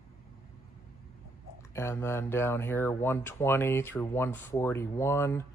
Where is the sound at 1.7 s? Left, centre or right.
Centre.